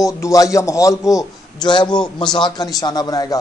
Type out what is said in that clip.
दुआइया माहौल को जो है वो मजाक का निशाना बनाएगा।